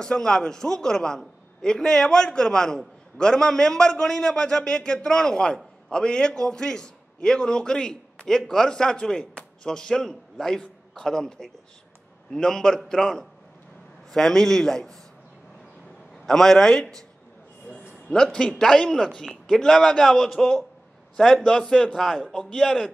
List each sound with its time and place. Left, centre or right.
0.0 s a man's voice: centre
16.3 s a man's voice: centre
17.6 s a sound: left
18.1 s a man's voice: centre